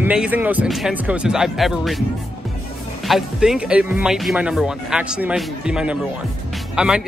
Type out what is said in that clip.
Amazing, most intense coasters I've ever ridden. I think it might be my number one. Actually, might be my number one. I might.